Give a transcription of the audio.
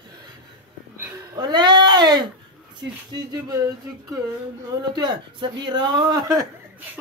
Ole! Sisi coba juga. Ono tu ya, sabira.